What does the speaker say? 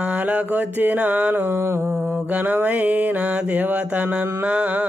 అలకొచ్చినాను ఘనమైన దేవతనన్నా.